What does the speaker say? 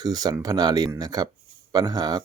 คือสันพนาลินนะครับ ปัญหา